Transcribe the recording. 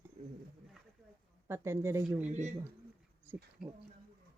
ป้าแตนจะได้อยู่อยู่บ่ 16